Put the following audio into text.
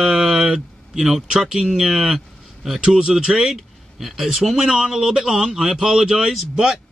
You know, trucking tools of the trade. This one went on a little bit long. I apologize, but